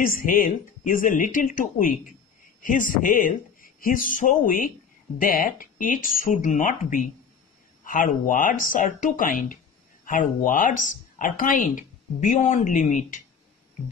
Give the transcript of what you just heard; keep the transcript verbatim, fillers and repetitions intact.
His health is a little too weak. His health is so weak that it should not be. Her words are too kind. Her words are kind beyond limit.